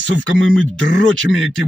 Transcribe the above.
Совками дрочами, які.